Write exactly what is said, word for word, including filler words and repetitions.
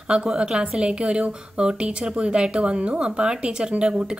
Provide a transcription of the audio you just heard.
ആ ക്ലാസ്സിലേക്ക് ഒരു ടീച്ചർ പുതിയതായിട്ട് വന്നു. അപ്പോൾ ആ ടീച്ചറിന്റെ കൂട്ട്.